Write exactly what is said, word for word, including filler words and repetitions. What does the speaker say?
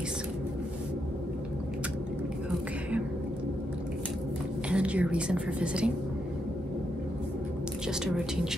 Okay. And your reason for visiting? Just a routine.